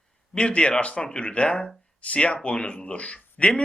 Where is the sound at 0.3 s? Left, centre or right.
Left.